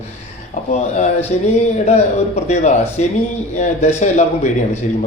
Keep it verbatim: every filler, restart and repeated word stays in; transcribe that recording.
അപ്പോൾ ശനിയുടെ ഒരു പ്രത്യേകത, ശനി ആ, ദശ എല്ലാവർക്കും പേടിയാണ് ശരിക്കും.